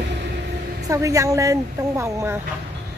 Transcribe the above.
Sau khi văng lên trong vòng.